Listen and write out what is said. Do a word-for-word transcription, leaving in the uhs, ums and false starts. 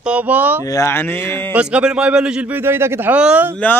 طوبة يعني. بس قبل ما يبلش الفيديو إيدك تحط. لا.